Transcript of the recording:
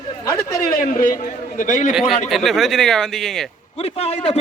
நடுத்தெருவில் என்று இந்த வெயிலில் போராடி என்ன பிரச்சனைக்காக வந்தீங்க? குறிப்பாக இந்த.